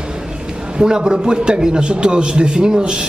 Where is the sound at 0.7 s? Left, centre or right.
Centre.